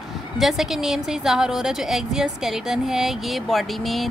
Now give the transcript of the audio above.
जैसा कि नेम से ही ज़ाहिर हो रहा है, जो एक्सियल स्केलेटन है ये बॉडी में